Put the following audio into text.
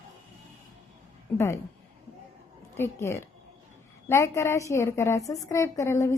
Bye, take care. Like करा, share करा, subscribe करायला.